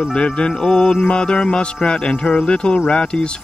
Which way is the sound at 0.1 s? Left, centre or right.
Left.